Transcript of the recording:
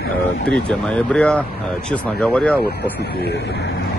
3 ноября, честно говоря, вот по сути,